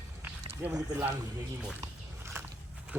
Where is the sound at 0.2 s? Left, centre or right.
Centre.